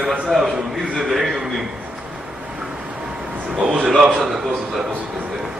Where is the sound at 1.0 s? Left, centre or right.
Centre.